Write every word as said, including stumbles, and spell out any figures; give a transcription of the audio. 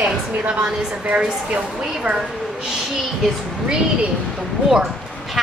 Case, Milovan is a very skilled weaver. She is reading the warp.